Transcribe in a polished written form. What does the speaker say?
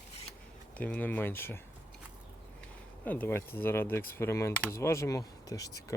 Тим не менше. А давайте заради експерименту зважимо, теж цікаво.